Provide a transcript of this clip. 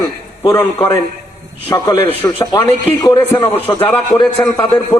পূরণ করেন সকলের। অনেকেই করেছেন অবশ্য, যারা করেছেন তাদের।